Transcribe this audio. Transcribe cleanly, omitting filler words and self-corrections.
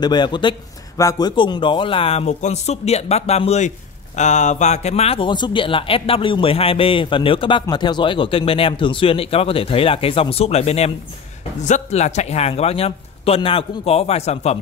DB Acoustic. Và cuối cùng đó là một con súp điện bass 30. Và cái mã của con súp điện là SW12B. Và nếu các bác mà theo dõi của kênh bên em thường xuyên ý, các bác có thể thấy là cái dòng súp này bên em rất là chạy hàng các bác nhá. Tuần nào cũng có vài sản phẩm.